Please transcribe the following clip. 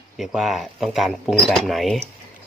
เรียกว่าต้องการปรุงแบบไหน